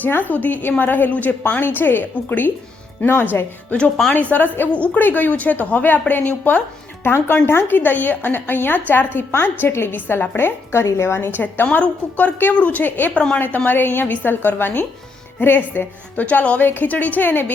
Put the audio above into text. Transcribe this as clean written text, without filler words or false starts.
જ્યાં સુધી એમાં રહેલું જે પાણી છે એ ઉકળી ન જાય. તો જો પાણી સરસ એવું ઉકળી ગયું છે, તો હવે આપણે એની ઉપર ઢાંકણ ઢાંકી દઈએ અને અહીંયા 4થી 5 જેટલી વિસલ આપણે કરી લેવાની છે. તમારું કુકર કેવડું છે એ પ્રમાણે તમારે અહીંયા વિસલ કરવાની રહેશે. તો ચાલો, હવે ખીચડી છે એને.